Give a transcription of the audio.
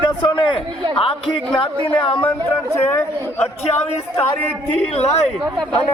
જશો ને, આખી જ્ઞાતિને આમંત્રણ છે. 28 તારીખથી લઈ અને.